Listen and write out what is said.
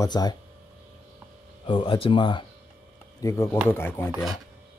我知。好，啊，这马你阁我阁共伊关掉。